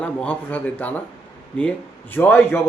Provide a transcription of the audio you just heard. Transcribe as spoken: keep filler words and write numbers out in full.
মহাপ্রসাদের দানা নিয়ে জয় জগৎ।